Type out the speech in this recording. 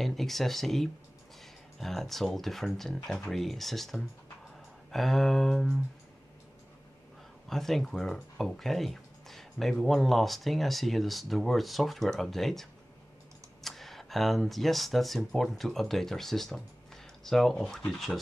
In XFCE. It's all different in every system. I think we're okay. Maybe one last thing. I see here the word software update. And yes, that's important to update our system. So,